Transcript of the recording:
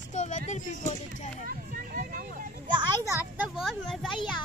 तो वेदर भी बहुत अच्छा है। गाइस आज तो बहुत मजा ही आ।